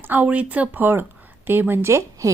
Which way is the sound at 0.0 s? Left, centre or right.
Right.